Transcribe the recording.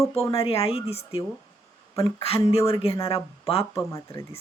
झोपवणारी आई दिसते हो, पण खांद्यावर घेणारा बाप मात्र दिसत.